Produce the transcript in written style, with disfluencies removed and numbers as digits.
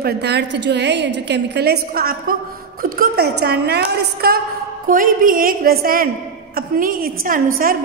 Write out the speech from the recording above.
पदार्थ जो है या जो केमिकल है, इसको आपको खुद को पहचानना है और इसका कोई भी एक रसायन अपनी इच्छा अनुसार।